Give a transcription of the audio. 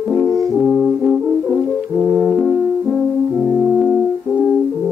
(no speech)